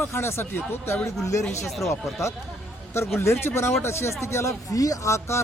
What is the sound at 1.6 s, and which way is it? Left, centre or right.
Speech, centre.